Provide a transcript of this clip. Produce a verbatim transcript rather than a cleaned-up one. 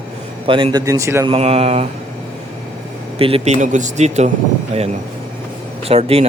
Paninda din sila ng mga Filipino goods dito. Ayan o. Sardinas.